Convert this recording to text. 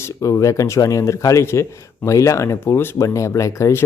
વેકન્સીઓ આની અંદર ખાલી છે. મહિલા અને પુરુષ બંને એપ્લાય કરી શકે.